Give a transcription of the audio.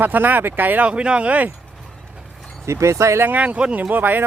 พัฒนาไปไกลแล้วพี่น้องเอ้ย สิไปใส่แรงงานคนนี่บ่ไหวเนาะ